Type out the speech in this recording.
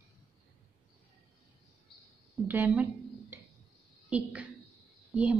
Dramatic, ये।